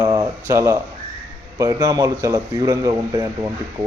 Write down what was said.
చాలా పరిణామాలు చాలా తీవ్రంగా ఉంటాయి అటువంటి.